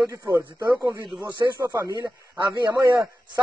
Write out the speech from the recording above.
De flores. Então eu convido você e sua família a vir amanhã,